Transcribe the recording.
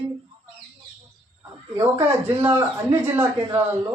ఒక జిల్లా అన్ని జిల్లా కేంద్రాలలో.